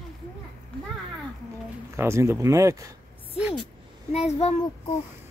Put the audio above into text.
Da árvore. Casinha da boneca? Sim, nós vamos cortar.